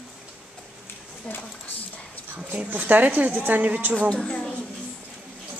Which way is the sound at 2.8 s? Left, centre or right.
Right.